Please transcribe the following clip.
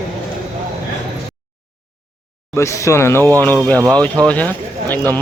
299 રૂપિયા ભાવ છો છે એકદમ.